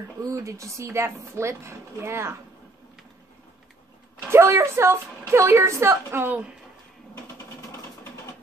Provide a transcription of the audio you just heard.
Ooh, did you see that flip? Yeah. Kill yourself! Kill yourself! Oh.